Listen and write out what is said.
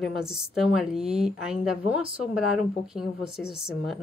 Problemas estão ali, ainda vão assombrar um pouquinho vocês